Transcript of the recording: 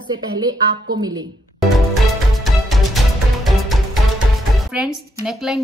सबसे पहले आपको मिले। Friends, neckline.